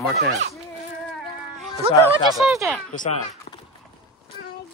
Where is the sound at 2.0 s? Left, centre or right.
Centre.